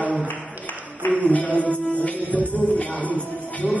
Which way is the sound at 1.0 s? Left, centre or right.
Left.